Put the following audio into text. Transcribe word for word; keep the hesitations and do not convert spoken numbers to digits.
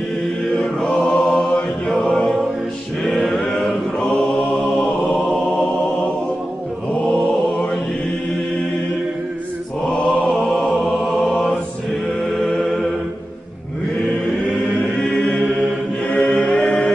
Щедрот Твоих, Спасе, ныне.